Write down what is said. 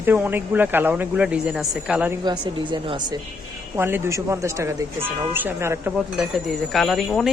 অনেকগুলা কালার, অনেকগুলো ডিজাইন আছে, কালারিংও আছে, ডিজাইনও আছে। অনলি 250 টাকা দেখতেছেন। অবশ্যই আমি আরেকটা বোতল দেখা দিই যে কালারিং অনেক।